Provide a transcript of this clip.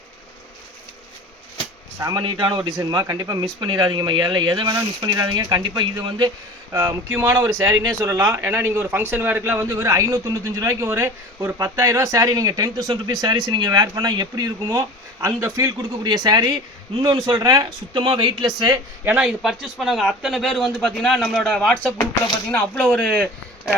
செம நீட்டான ஒரு டிசைன்மா. கண்டிப்பாக மிஸ் பண்ணிடாதீங்கம்மா. எதை வேணாலும் மிஸ் பண்ணிடாதீங்க. கண்டிப்பாக இது வந்து முக்கியமான ஒரு சாரினே சொல்லலாம். ஏன்னா நீங்கள் ஒரு ஃபங்க்ஷன் வேருக்குலாம் வந்து வெறும் 595 ரூபாய்க்கு ஒரு 10,000 ரூபா சாரி நீங்கள் 10,000 ருபீஸ் சாரீஸ் நீங்கள் வேர் பண்ணால் எப்படி இருக்குமோ அந்த ஃபீல் கொடுக்கக்கூடிய சாரீ. இன்னொன்று சொல்கிறேன், சுத்தமாக வெயிட்லெஸ்ஸு. ஏன்னா இது பர்ச்சேஸ் பண்ணவங்க அத்தனை பேர் வந்து பார்த்தீங்கன்னா நம்மளோட வாட்ஸ்அப் குரூப்பில் பார்த்தீங்கன்னா அவ்வளோ ஒரு